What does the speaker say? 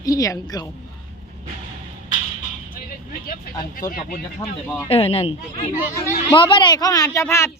อีหยังเก่า อันซดข้าวปุ้นจักคำได้บ่ เออ นั่น บ่ได้ เขาห้ามเจ้าภาพ